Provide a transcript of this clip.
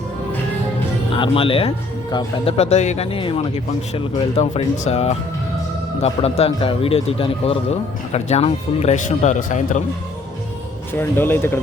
నార్మలే, ఇంకా పెద్ద పెద్దవి కానీ మనకి ఫంక్షన్లకు వెళ్తాం ఫ్రెండ్స్. ఇంకా అప్పుడంతా ఇంకా వీడియో తీయడానికి కుదరదు. అక్కడ జనం ఫుల్ రష్ ఉంటారు సాయంత్రం. చూడండి డోల్ అయితే ఇక్కడ.